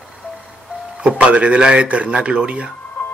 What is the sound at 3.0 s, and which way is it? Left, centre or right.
Music, left.